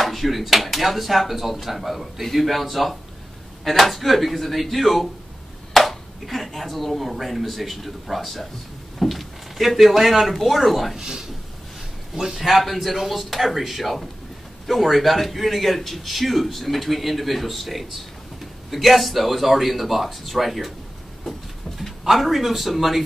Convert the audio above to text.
Be shooting tonight. Now this happens all the time, by the way. They do bounce off, and that's good because if they do, it kind of adds a little more randomization to the process. If they land on a borderline, which happens at almost every show, don't worry about it. You're going to get to choose in between individual states. The guess, though, is already in the box. It's right here. I'm going to remove some money.